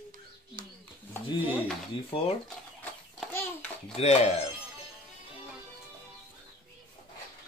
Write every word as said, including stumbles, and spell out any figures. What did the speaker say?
G G for grape.